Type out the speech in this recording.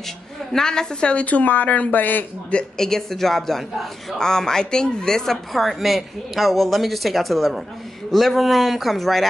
Not necessarily too modern, but it gets the job done. I think this apartment, oh, well, let me just take out to the living room. Living room comes right